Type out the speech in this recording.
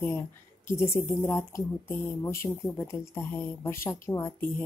गया कि जैसे दिन रात क्यों होते हैं, मौसम क्यों बदलता है, वर्षा क्यों आती है।